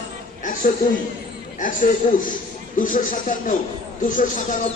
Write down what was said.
102, 121, 257, 297।